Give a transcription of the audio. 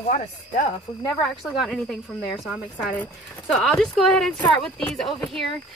A lot of stuff. We've never actually got anything from there, so I'm excited. So I'll just go ahead and start with these over here.